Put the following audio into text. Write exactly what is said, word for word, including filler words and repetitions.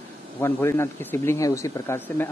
भगवान भोलेनाथ की शिवलिंग है, उसी प्रकार से मैं।